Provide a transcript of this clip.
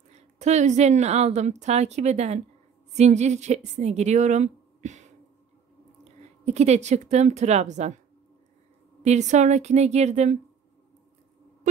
Tığ üzerine aldım. Takip eden zincir içerisine giriyorum. 2 de çıktığım trabzan. Bir sonrakine girdim. Bu